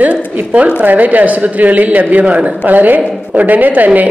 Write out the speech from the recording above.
ഇപ്പോൾ പ്രൈവറ്റ് ആശുപത്രികളിൽ ലഭ്യമാണ്. വളരെ ഉടനെ തന്നെ.